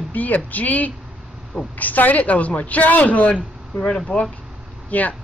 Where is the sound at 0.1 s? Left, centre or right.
Left; by 4.3 s centre.